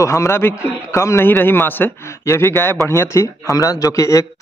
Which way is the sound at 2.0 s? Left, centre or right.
Left.